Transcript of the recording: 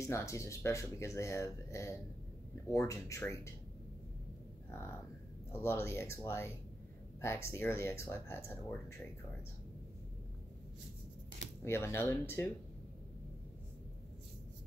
These Nazis are special because they have an origin trait. A lot of the XY packs, the early XY packs, had origin trait cards. We have another two.